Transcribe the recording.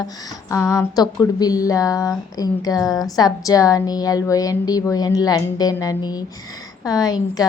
తొక్కుడు బిళ్ళ, ఇంకా సబ్జా అని, LONDON London అని, ఇంకా.